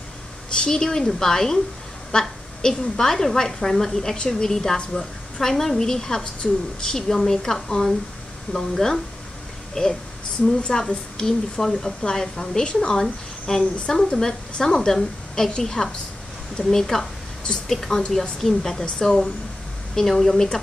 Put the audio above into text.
cheat you into buying. But if you buy the right primer, it actually really does work. Primer really helps to keep your makeup on longer. It smooths out the skin before you apply a foundation on, and some of them actually helps the makeup to stick onto your skin better. So, you know, your makeup